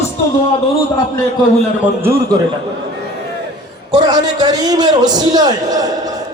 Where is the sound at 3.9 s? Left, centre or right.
Centre.